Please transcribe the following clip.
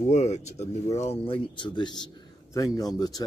Worked, and they were all linked to this thing on the